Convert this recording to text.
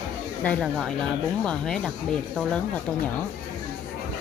Đây là gọi là bún bò Huế đặc biệt, tô lớn và tô nhỏ.